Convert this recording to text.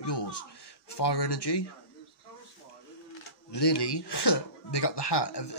Yours. Fire Energy. Lily. Big up the hat.